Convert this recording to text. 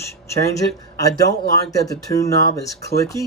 Change it. I don't like that the tune knob is clicky.